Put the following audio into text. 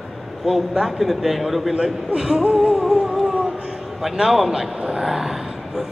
Well, back in the day, I would have been like, but now I'm like,